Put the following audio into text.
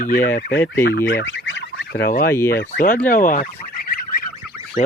Є, пити є, трава є. Все для вас. Все.